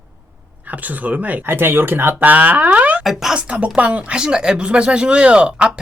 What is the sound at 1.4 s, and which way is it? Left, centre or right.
Speech, right.